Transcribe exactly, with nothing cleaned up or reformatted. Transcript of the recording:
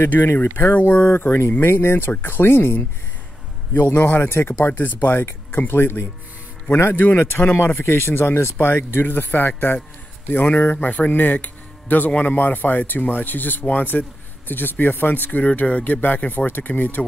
To do any repair work or any maintenance or cleaning, you'll know how to take apart this bike completely. We're not doing a ton of modifications on this bike due to the fact that the owner, my friend Nick, doesn't want to modify it too much. He just wants it to just be a fun scooter to get back and forth to commute to